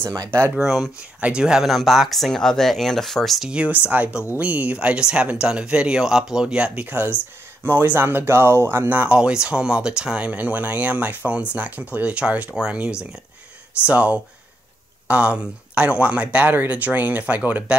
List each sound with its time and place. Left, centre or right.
0.6 s speech: centre
0.9 s speech: centre
3.4 s speech: right
8.8 s speech: right
9.1 s speech: centre